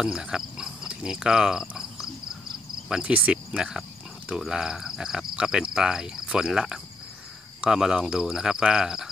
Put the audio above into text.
นะครับทีนี้ก็ วันที่10นะครับตุลานะครับก็เป็นปลายฝนละ ก็มาลองดูนะครับว่า